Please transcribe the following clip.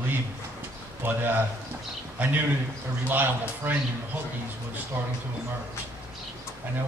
Leaving. But I knew that a reliable friend in the Hookies was starting to emerge. I know.